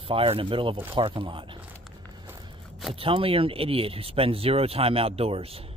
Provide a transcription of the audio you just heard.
Fire in the middle of a parking lot. So tell me you're an idiot who spends zero time outdoors.